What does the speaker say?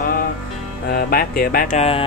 Bác kia bác.